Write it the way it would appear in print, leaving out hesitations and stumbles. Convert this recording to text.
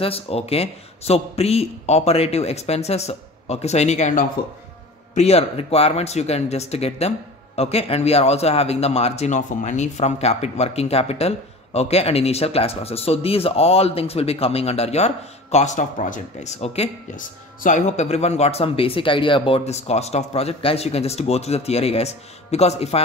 Okay, so pre-operative expenses. Okay, so any kind of prior requirements, you can just get them. Okay, and we are also having the margin of money from working capital. Okay, and initial cash losses. So these all things will be coming under your cost of project, guys. Okay, yes. So I hope everyone got some basic idea about this cost of project, guys. You can just go through the theory, guys, because if I